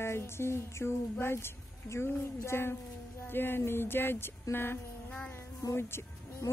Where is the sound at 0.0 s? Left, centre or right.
Left.